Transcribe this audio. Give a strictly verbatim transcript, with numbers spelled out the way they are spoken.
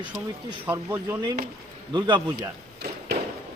সমিতি সর্বজনীন দুর্গাপূজা।